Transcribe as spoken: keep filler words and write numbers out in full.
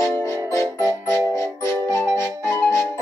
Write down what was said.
(no speech)